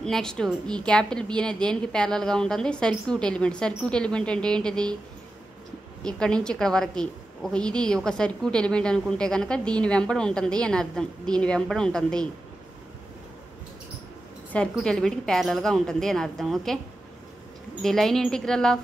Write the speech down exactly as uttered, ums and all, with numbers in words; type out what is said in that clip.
Next ఈ capital B అనేది దేనికి ప్యారలల్గా ఉంటుంది? Circuit element. Circuit element అంటే ఏంటిది? ఇక్కడ నుంచి ఇక్కడ వరకు ఒక ఇది ఒక సర్క్యూట్ ఎలిమెంట్ అనుకుంటే కనుక దీని వెంబడి ఉంటుంది అని అర్థం. దీని వెంబడి ఉంటుంది, సర్క్యూట్ ఎలిమెంట్కి ప్యారలల్గా ఉంటుంది అని అర్థం. Okay, the line integral of.